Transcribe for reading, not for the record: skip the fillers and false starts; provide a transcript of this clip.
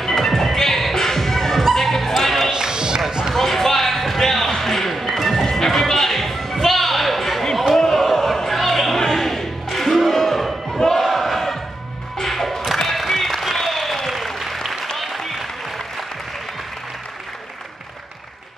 Okay, second final from 5 down. Everybody, 5, 4, 3, 2, 1. Pepito!